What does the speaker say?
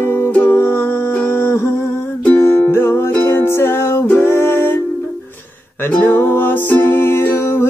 Move on, though I can't tell when. I know I'll see you.